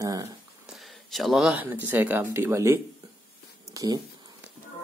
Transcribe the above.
InsyaAllah lah nanti saya akan update balik. Okay.